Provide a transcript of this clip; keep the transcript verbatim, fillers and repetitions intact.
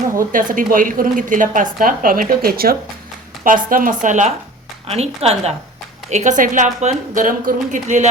आहोत. त्यासाठी बॉईल करून घेतलेला pasta, tomato ketchup, pasta मसाला आणि कांदा. एका साईडला आपण गरम करून घेतलेला.